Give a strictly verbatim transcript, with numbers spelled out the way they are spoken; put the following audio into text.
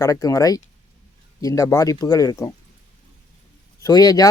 கடக்கும் வரை இந்த பாதிப்புகள் இருக்கும். சுய.